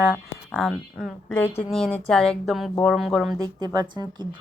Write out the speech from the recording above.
প্লেটে নিয়ে নিচ্ছে। আর একদম গরম গরম দেখতে পাচ্ছেন কি।